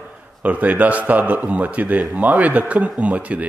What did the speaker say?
ورته دا ستا د امتی دی. ما وې د کوم امتی دی؟